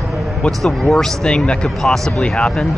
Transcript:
What's the worst thing that could possibly happen?